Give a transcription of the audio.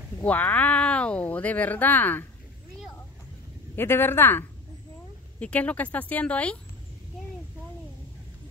Wow, de verdad. ¿Es de verdad? ¿Y qué es lo que está haciendo ahí?